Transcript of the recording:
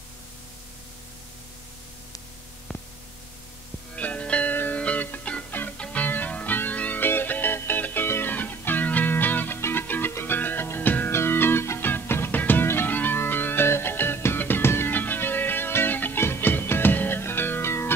(no speech)